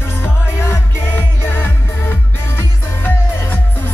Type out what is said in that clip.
Durchs Feuer gehen, wenn diese Welt.